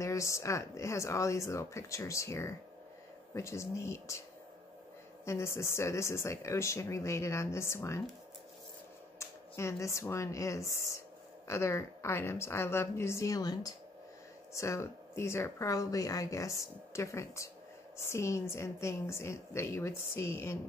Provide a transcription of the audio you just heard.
There's it has all these little pictures here, which is neat. And this is like ocean related on this one. And this one is other items. I love New Zealand. So these are probably, I guess, different scenes and things that you would see in